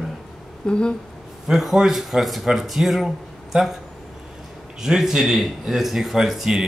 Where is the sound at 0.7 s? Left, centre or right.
Left.